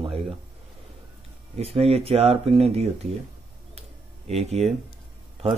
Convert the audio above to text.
घुमाएगा। इसमें ये चार पिनें दी होती है, एक ये।